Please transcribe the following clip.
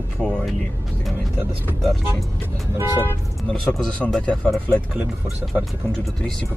Gruppo è lì praticamente ad aspettarci. Non lo so cosa sono andati a fare a Flight Club, forse a fare tipo un giro turistico.